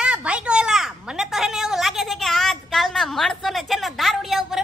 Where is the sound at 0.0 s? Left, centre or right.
Centre.